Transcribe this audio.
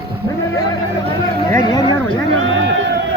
ஏறி ஏறி ஏறு, ஏறி ஏறு.